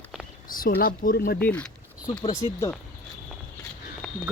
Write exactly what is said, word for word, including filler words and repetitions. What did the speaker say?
सोलापूरमधील सुप्रसिद्ध.